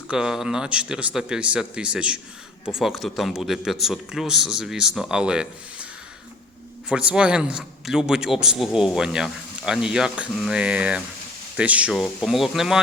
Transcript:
На 450 тисяч. По факту там буде 500 плюс, звісно, але Volkswagen любить обслуговування, а ніяк не те, що помилок немає.